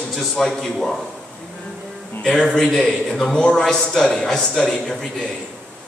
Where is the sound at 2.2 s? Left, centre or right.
Centre.